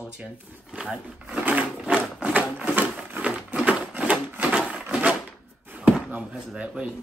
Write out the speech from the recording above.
签，来，1、2、3、4、5、6、7、8、9。好，那我们开始来为。